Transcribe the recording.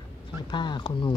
ใช้ผ้าขนหนู